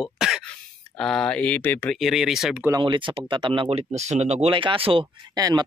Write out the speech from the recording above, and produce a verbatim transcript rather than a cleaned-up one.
Uh, i-reserve ko lang ulit sa pagtatamnan ulit na susunod na gulay. Kaso, yan,